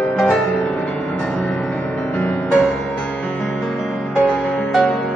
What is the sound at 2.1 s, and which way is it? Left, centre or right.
Music, left.